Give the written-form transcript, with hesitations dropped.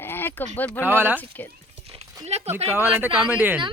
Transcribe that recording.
కొబ్బరి బొండాల కావాలా? చికెన్. మీకు కావాలంటే కామెంట్ చేయండి.